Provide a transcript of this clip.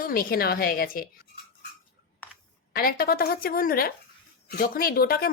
মেখে নেওয়া হয়ে গেছে। আর একটা কথা হচ্ছে বন্ধুরা, যখন এই ডোটাকে